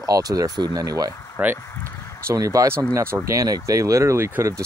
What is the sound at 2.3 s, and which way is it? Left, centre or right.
Speech, right.